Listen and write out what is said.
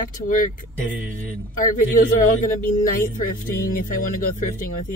Back to work. Our videos are all going to be night thrifting if I want to go thrifting with you.